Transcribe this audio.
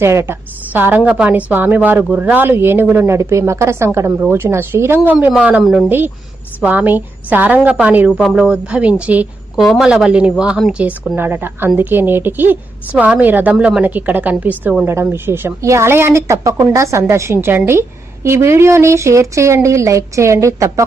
సారంగపాణి స్వామివారు గుర్రాలు ఏనుగులు నడిపే మకర సంకటం రోజున శ్రీరంగం విమానం నుండి స్వామి సారంగపాణి రూపంలో ఉద్భవించి కోమలవల్లిని వివాహం చేసుకున్నాడట. అందుకే నేటికి స్వామి రథంలో మనకి ఇక్కడ కనిపిస్తూ ఉండడం విశేషం. ఈ ఆలయాన్ని తప్పకుండా సందర్శించండి. ఈ వీడియోని షేర్ చేయండి, లైక్ చేయండి.